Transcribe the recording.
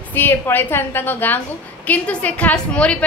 ସିଏ ପଳେଇଥାନ୍ତେ ତାଙ୍କ ଗାଁକୁ, କିନ୍ତୁ ସେ ଖାସ୍ ମୋରି।